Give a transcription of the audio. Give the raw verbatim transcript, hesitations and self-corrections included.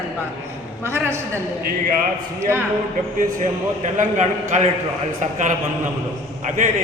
ಅಲ್ವಾ ಮಹಾರಾಷ್ಟ್ರದಲ್ಲಿ? ಈಗ C M, deputy C M Telangana ಕಾಲಿಟ್ರು, ಅಲ್ಲಿ ಸರ್ಕಾರ ಬಂದು ನಮ್ಮದು ಅದೇ.